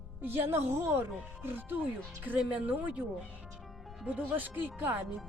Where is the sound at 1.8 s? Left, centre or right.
Right.